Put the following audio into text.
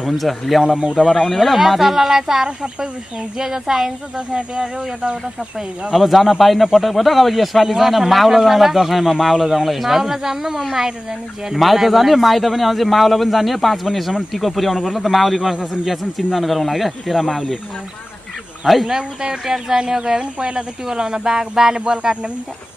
हुन्छ, ल्याउला म उताबाट आउने बेला माथि। चल्लालाई चारो सबै जे जे चाहिन्छ दसैँ तिहार यताउता सबै। अब जान पाइन्न पटक पटक। अब यसपालि जान माउला जाउँला दसैँमा, माउला जाउँला यसपालि। माउला जान्न म माइत जाने, माइत जाने, माइत पनि आउँछ, माउला पनि जाने। 5 बजीसम्म टिको पुर्याउनु पर्ला त। माउली कस्ता छन् के छन् चिनजान गरौँला क्या तेरा माउली है। उता यो टेर जाने गयो भने पहिला त टिको लाउन बाले बल काट्ने पनि त्यहाँ।